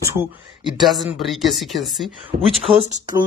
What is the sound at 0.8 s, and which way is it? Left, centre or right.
Speech, centre.